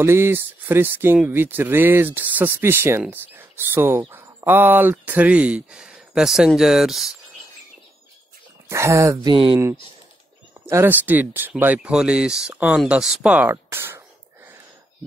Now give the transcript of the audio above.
Police frisking, which raised suspicions. So all three passengers have been arrested by police on the spot.